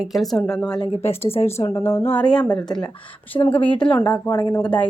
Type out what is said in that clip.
Chemicals ഉണ്ടെന്നോ അല്ലെങ്കിൽ pesticides ഉണ്ടെന്നോ ഒന്നും അറിയാൻ പറ്റത്തില്ല. പക്ഷേ നമുക്ക് വീട്ടിലുണ്ടാക്കുവാണെങ്കിൽ നമുക്ക്.